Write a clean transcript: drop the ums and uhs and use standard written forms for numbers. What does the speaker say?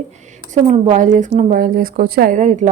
So మనం boil చేసుకోవచ్చు, either ఇట్లా.